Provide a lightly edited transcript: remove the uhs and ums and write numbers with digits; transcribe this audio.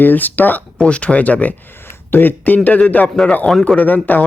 রিলসটা post হয়ে যাবে। তো এই তিনটা যদি আপনারা অন করে দেন তাহলে।